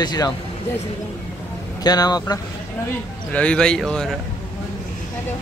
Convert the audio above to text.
जय श्री राम। जय श्री राम। क्या नाम अपना? रवि। रवि भाई। और।